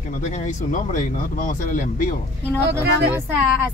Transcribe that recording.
Que nos dejen ahí su nombre y nosotros vamos a hacer el envío. Y nosotros vamos a